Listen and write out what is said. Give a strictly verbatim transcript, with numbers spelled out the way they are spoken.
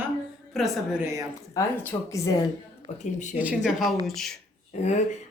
Pırasa böreği yaptım. Ay çok güzel. Bakayım şöyle. İçinde havuç. Hı.